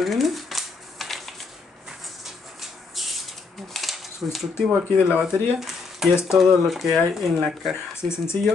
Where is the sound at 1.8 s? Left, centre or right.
Centre.